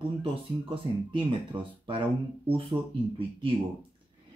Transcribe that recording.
1.5 centímetros para un uso intuitivo.